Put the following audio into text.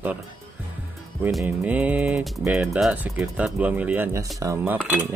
Motor Win ini beda sekitar 2 milian ya sama punya.